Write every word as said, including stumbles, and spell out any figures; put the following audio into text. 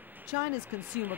China's consumer